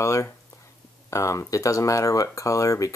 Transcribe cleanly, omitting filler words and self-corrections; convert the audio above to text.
Color. It doesn't matter what color because